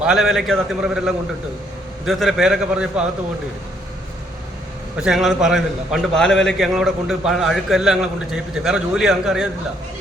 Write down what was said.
ബാലവേലയ്ക്ക് അത് അത്തിമുറവരെല്ലാം കൊണ്ടിട്ട് ഉദ്യോഗസ്ഥരെ പേരൊക്കെ പറഞ്ഞപ്പോൾ അകത്ത് പോകേണ്ടി വരും. പക്ഷേ ഞങ്ങളത് പറയുന്നില്ല. പണ്ട് ബാലവേലയ്ക്ക് ഞങ്ങളവിടെ കൊണ്ട് അഴുക്കെല്ലാം ഞങ്ങളെ കൊണ്ട് ചെയ്യിപ്പിച്ച് വേറെ ജോലി ഞങ്ങൾക്ക് അറിയത്തില്ല.